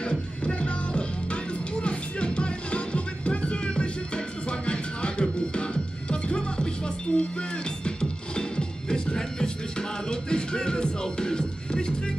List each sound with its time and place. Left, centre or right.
0.0 s music: left